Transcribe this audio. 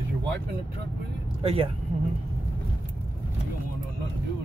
Is your wife in the truck with you? Yeah. Mm-hmm. You don't want nothing to do with